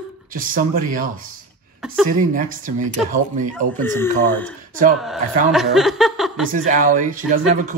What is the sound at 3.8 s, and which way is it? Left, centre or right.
Speech, centre.